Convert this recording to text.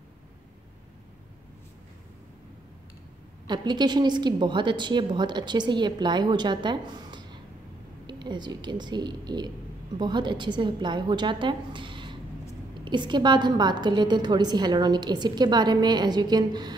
Application इसकी बहुत अच्छी है, बहुत अच्छे से ये अप्लाई हो जाता है। As you can see ये बहुत अच्छे से अप्लाई हो जाता है। इसके बाद हम बात कर लेते हैं थोड़ी सी हाइलुरोनिक एसिड के बारे में। As you can